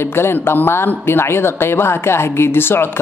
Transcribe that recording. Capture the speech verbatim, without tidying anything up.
Galeen dhammaan dhinacyada qaybaha ka ah geedi socodka.